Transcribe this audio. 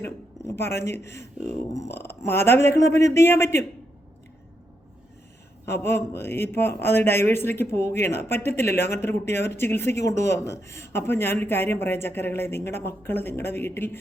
പറഞ്ഞ് മാതാപിതാക്കൾ തമ്മിൽ എന്ത് ചെയ്യാൻ പറ്റും? അപ്പം ഇപ്പോൾ അത് ഡൈവേഴ്സിലേക്ക് പോവുകയാണ്. പറ്റത്തില്ലല്ലോ അങ്ങനത്തെ ഒരു കുട്ടിയെ അവർ ചികിത്സയ്ക്ക് കൊണ്ടുപോകാമെന്ന്. അപ്പോൾ ഞാനൊരു കാര്യം പറയാം ചക്കരകളെ, നിങ്ങളുടെ മക്കൾ നിങ്ങളുടെ വീട്ടിൽ.